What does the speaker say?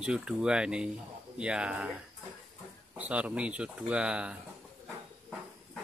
Hijau 2 ini ya, Showroom hijau 2.